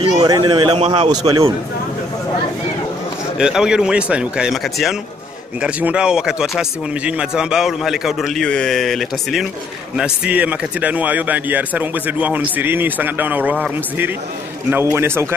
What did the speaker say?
Iho rende na wela mwaha usiku wa leo. Apvo ngeri mwenisani ukaya makati yanu, ngaridjihundrao wakati wa tasi hunu mdjini Madzambao, ndo mahala ikao ndo rilio le tasi linu. Na si makati ndanu wayo baanda ya risari ombweze dua hunu msihirini, sanga ndaona uroha harumwa msihiri, na uonesa ukaya